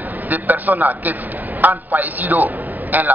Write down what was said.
De personas que han fallecido en la